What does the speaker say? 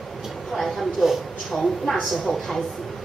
后来他们就从那时候开始。